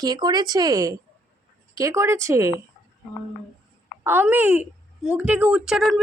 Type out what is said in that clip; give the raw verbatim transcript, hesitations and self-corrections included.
কে করেছে? কে করেছে? আমি। মুখ থেকে উচ্চারণ।